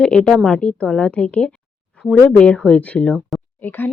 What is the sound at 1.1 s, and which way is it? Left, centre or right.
Speech, left.